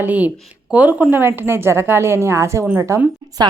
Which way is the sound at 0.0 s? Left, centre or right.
Centre.